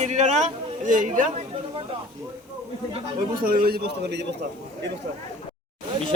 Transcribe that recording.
এটা না, এই যে এইটা, ওই বস্তা, ওই যে বস্তা, এই যে বস্তা, এই বস্তা।